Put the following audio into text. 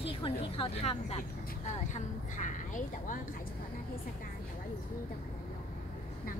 ที่คนที่เขาทำแบบทำขายแต่ว่าขายเฉพาะหน้าเทศกาลแต่ว่าอยู่ที่จังหวัดระยอง น้ำ